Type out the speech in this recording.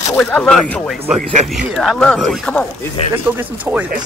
Toys. I love toys. The buggy's heavy. Yeah, I love toys. Come on. Let's go get some toys.